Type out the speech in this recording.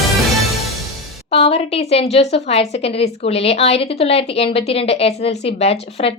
Pavaratti saint Joseph higher secondary സ്കൂളിലെ 1982 SSLC batch.